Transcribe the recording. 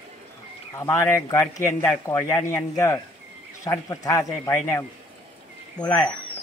हमारे घर के अंदर कोरियानी अंदर सर्प था, ते भाई ने बुलाया।